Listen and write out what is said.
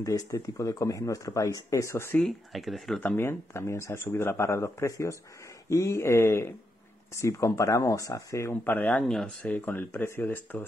De este tipo de cómics en nuestro país. Eso sí, hay que decirlo también, también se ha subido la barra de los precios y si comparamos hace un par de años con el precio de estos